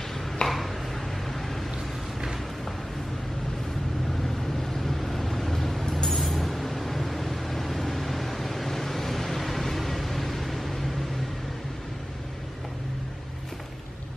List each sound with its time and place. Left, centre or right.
0.4 s a sound: left
1.3 s vehicle: centre
4.6 s vehicle: centre